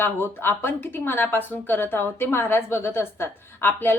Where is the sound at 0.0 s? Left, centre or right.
Left.